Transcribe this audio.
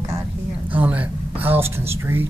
Got here. On that Austin Street.